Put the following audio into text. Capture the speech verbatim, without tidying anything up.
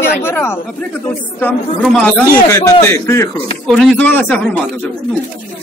Обирали. Наприклад, ось там громада. Послухайте, тихо. Тихо. Організувалася громада вже. Ну,